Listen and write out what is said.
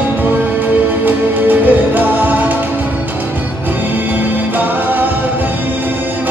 Vuela. Viva, viva.